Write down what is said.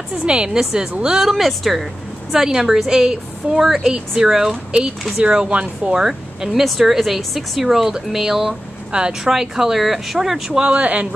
That's his name. This is Little Mister. His ID number is A4808014, and Mister is a 6-year-old male tricolor short-haired Chihuahua and